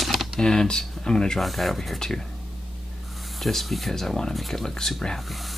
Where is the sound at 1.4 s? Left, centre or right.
Centre.